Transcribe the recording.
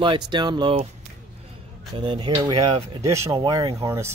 Lights down low. And then here we have additional wiring harness.